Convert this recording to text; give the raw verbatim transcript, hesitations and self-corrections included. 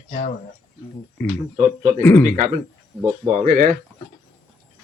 อืม สดสดนี่คือพิกัดมันบอกบอกเลยนะ